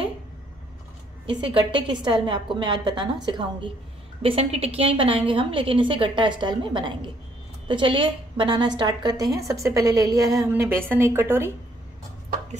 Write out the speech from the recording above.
इसे गट्टे की स्टाइल में आपको मैं आज बताना सिखाऊंगी। बेसन की टिक्कियाँ ही बनाएंगे हम, लेकिन इसे गट्टा स्टाइल में बनाएंगे। तो चलिए बनाना स्टार्ट करते हैं। सबसे पहले ले लिया है हमने बेसन एक कटोरी।